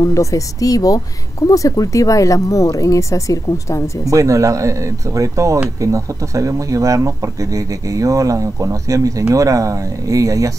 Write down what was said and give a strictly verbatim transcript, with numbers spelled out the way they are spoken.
Mundo festivo. ¿Cómo se cultiva el amor en esas circunstancias? Bueno, la, eh, sobre todo que nosotros sabemos llevarnos, porque desde que yo la conocí a mi señora, ella ya